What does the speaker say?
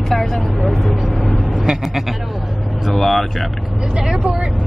Cars on the road. I don't like it. There's a lot of traffic. There's the airport.